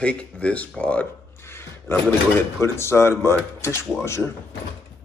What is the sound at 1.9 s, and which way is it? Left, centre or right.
Speech, left.